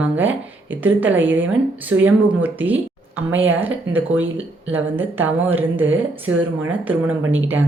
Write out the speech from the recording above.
திருத்தல இறைவன் சுயம்புமூர்த்தி. அம்மையார் இந்த கோயிலில் வந்து தவம் இருந்து சிவபெருமானை திருமணம் பண்ணிக்கிட்டாங்க.